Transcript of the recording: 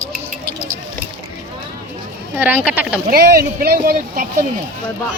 రంకటకటం.